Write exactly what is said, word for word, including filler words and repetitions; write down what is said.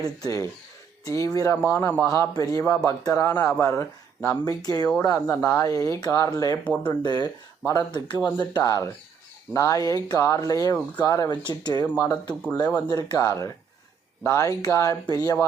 ஆயிடுத்து. தீவிரமான மகா பெரியவா பக்தரான அவர் நம்பிக்கையோடு அந்த நாயை கார்லே போட்டுண்டு மடத்துக்கு வந்துட்டார். நாயை கார்லேயே உட்கார வச்சுட்டு மடத்துக்குள்ளே வந்திருக்கார். நாய்க்காக பெரியவா.